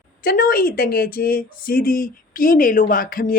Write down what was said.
ကျွန်ုပ်၏သူငယ်ချင်းဇီးသီးပျင်းနေလို့ပါခင်ဗျ။